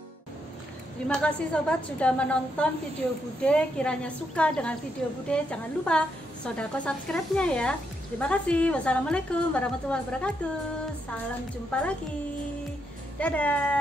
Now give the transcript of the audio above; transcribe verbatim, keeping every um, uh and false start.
Terima kasih sobat sudah menonton video Bude. Kiranya suka dengan video Bude, jangan lupa sodako subscribe-nya ya. Terima kasih. Wassalamualaikum warahmatullahi wabarakatuh. Salam jumpa lagi. Dadah.